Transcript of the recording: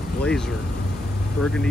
Blazer, burgundy.